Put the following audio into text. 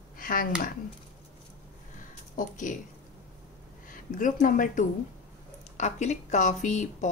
Hangman. Okay, group number 2 आपके लिए काफ़ी